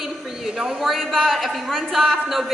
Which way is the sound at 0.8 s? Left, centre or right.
Centre.